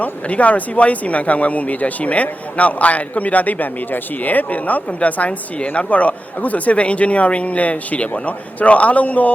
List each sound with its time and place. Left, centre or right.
0.0 s speech: left